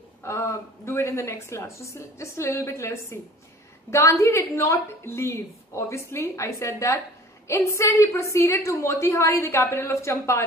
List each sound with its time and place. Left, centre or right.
0.2 s a woman's voice: left